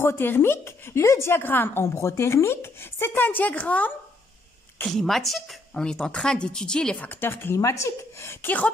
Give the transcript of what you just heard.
Ombrothermique, le diagramme ombrothermique, c'est un diagramme climatique. On est en train d'étudier les facteurs climatiques qui